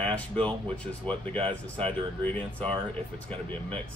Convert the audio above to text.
Mash bill, which is what the guys decide their ingredients are, if it's going to be a mix.